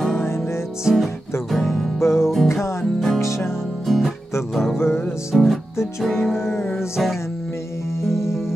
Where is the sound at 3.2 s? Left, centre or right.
Left.